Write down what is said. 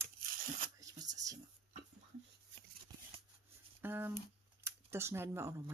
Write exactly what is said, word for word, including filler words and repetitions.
Ich muss das hier mal abmachen. Ähm, das schneiden wir auch nochmal.